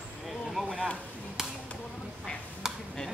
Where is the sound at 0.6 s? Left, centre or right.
Centre.